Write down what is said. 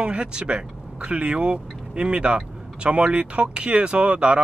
해치백 클리오입니다. 저 멀리 터키에서.